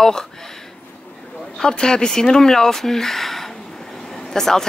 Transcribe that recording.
Auch Hauptsache ein bisschen rumlaufen. Das Alter.